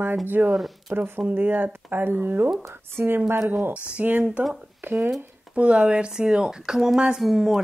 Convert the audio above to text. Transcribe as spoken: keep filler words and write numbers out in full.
Mayor profundidad al look. Sin embargo, siento que pudo haber sido como más morado.